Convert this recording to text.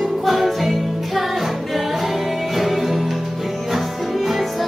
ความจริงแค่ไหน ไม่อยากเสียใจ